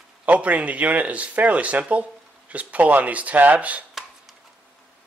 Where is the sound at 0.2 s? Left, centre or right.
Right.